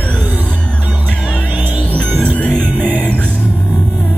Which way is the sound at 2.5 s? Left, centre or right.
Right.